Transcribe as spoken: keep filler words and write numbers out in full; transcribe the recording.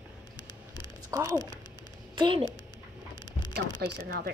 Let's go. Damn it. Don't place another.